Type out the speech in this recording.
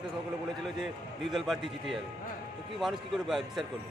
সকলে বলেছিল যে নির্দল প্রার্থী জিতে যাবে, তো কি মানুষ কি করে বিচার করবে?